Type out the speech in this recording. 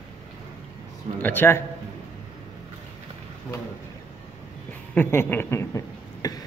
अच्छा है।